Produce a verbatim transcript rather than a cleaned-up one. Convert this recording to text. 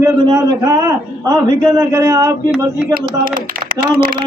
बुनियाद रखा है, आप फिक्र न करें, आपकी मर्जी के मुताबिक काम होगा।